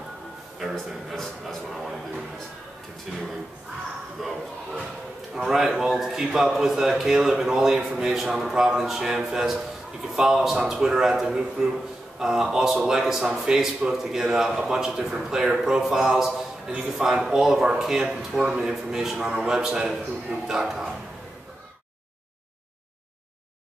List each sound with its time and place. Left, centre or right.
0.7 s speech: centre
3.1 s a man's voice: centre